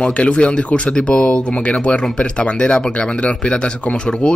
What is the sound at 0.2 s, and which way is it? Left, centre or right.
Speech, left.